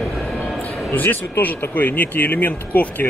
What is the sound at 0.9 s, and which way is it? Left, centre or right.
Speech, left.